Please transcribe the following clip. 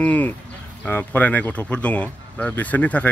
फरायनाय गथ'फोर दङ, दा बिसोरनि थाखाय।